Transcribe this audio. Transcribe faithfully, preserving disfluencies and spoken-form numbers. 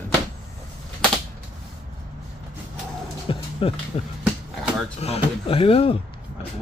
My heart's pumping. I know. My